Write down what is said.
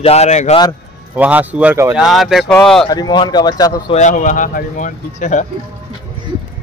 जा रहे हैं घर, वहाँ सुअर का बच्चा। यहाँ देखो हरिमोहन का बच्चा सब सोया हुआ है, हरिमोहन पीछे है।